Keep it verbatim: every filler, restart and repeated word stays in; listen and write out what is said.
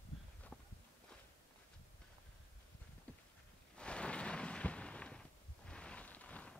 (no speech)